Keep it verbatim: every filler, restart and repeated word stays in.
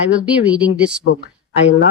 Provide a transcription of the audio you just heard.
I will be reading this book. I love.